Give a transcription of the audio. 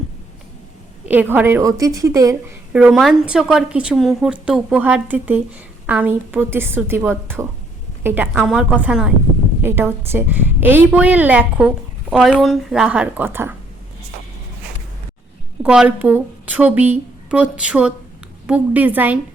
এ ঘরের অতিথিদের রোমাঞ্চকর কিছু মুহূর্ত উপহার দিতে আমি প্রতিশ্রুতিবদ্ধ। এটা আমার কথা নয়, এটা হচ্ছে এই বইয়ের লেখক অয়ন রাহার কথা। গল্প, ছবি, প্রচ্ছদ, বুক ডিজাইন।